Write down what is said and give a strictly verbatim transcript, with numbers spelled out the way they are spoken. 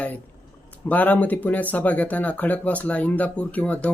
आहेत. बारामती, पुण्यात सभा घेताना खडकवासला, इंदापूर किंवा दौंड.